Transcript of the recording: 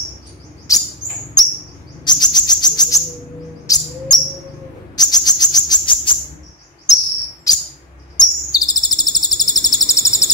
(no speech)